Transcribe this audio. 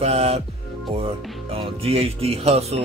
5 or GHD Hustle.